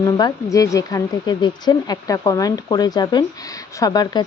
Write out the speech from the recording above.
ধন্যবাদ। যে যেখান থেকে দেখছেন একটা কমেন্ট করে যাবেন। সবার কাছে।